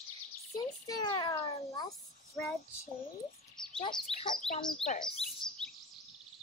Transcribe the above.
Since there are less red chilies, let's cut them first.